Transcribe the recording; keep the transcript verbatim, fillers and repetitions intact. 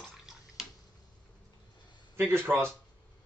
Fingers crossed.